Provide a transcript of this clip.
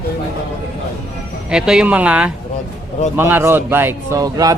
Ito yung mga road bike. So grabe.